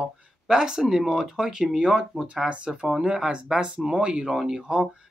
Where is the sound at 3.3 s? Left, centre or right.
Right.